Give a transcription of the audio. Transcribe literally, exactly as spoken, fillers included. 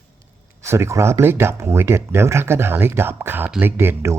สวัสดีครับเลขดับหวยเด็ดแนวทางการหาเลขดับขาดเลขเด่นโดย